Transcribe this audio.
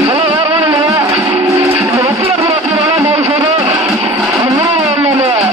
எல்லாம் வேற ஒன்றும் இல்லைங்க. இந்த வட்டி கட்டுற தயவு செய்து.